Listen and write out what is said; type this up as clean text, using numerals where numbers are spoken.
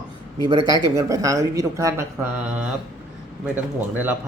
มีบริการเก็บเงินปลายทางให้พี่ๆทุกท่านนะครับ ไม่ต้องห่วงได้รับ